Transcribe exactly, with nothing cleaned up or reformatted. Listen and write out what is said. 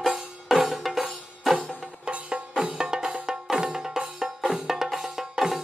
(no speech)